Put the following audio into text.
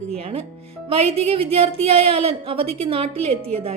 വൈദിക വിദ്യാർത്ഥിയായ അലൻ അവധിക്ക് നാട്ടിലെത്തിയതായിരുന്നു.